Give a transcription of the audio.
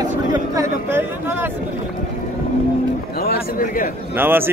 Birga bitta haydab qo'ying, navasi birga. Navasi birga. Navasi.